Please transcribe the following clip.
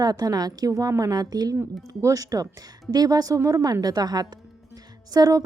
प्रार्थना किंवा मनातील गोष्ट देवासमोर मांडत आहात. सर्व.